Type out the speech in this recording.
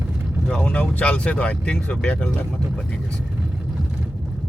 જો આવું નવું ચાલશે તો I think so 2 કલાકમાં તો પતી જશે.